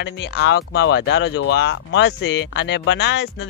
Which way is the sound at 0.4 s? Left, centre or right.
Left.